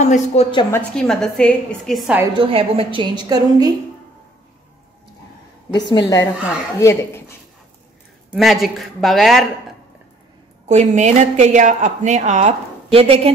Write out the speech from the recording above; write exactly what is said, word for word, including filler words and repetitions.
हम इसको चम्मच की मदद से इसकी साइड जो है वो मैं चेंज करूंगी। बिस्मिल्लाहिर्रहमानिर्रहीम। ये देखें मैजिक, बगैर कोई मेहनत के या अपने आप। ये देखें।